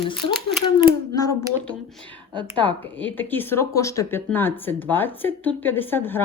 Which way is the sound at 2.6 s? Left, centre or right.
Centre.